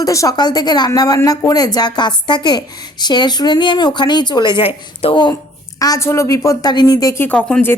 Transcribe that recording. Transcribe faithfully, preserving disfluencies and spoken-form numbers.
বলতে সকাল থেকে রান্না বান্না করে যা কাজ থাকে সেরে সুরে নিয়ে আমি ওখানেই চলে যাই। তো আজ হলো বিপত্তারিণী, দেখি কখন যেতে।